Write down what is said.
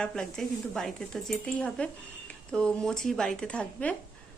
লাগছে, কিন্তু বাড়িতে তো যেতেই হবে। তো মচি বাড়িতে থাকবে।